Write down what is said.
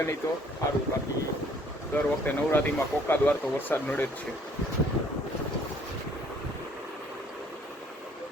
નહીં તો સારું. બાકી દર વખતે નવરાત્રીમાં કોકા દ્વાર તો વરસાદ નડે જ છે.